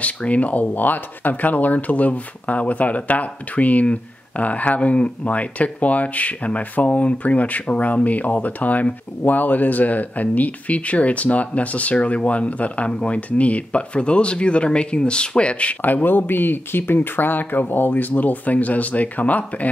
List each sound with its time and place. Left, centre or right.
0.0 s speech: left
15.8 s speech: left